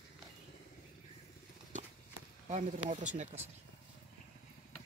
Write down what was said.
पहा मित्रांनो, water snack कसं.